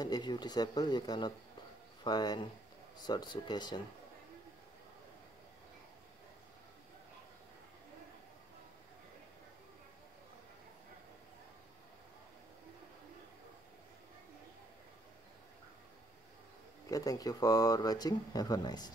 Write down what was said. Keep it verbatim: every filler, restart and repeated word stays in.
If you disable, you cannot find search suggestion. Okay, thank you for watching. Have a nice day.